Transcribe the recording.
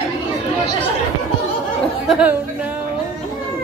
Oh no.